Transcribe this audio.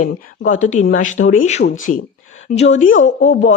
গত 3 মাস ধরেই শুনছি। যদিও ও।